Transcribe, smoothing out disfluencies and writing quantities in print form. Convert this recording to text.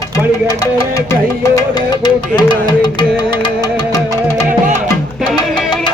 மணிகண்டனை கையோட கூட்டி வாருங்க.